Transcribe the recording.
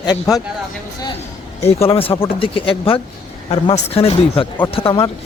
এক ভাগ, এই কলামের সাপোর্টের দিকে এক ভাগ, আর মাঝখানে দুই ভাগ। অর্থাৎ আমার